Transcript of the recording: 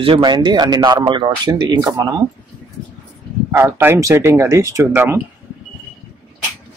Resume అయింది, అన్ని నార్మల్గా వచ్చింది. ఇంకా మనము ఆ టైం సెట్టింగ్ అది చూద్దాము.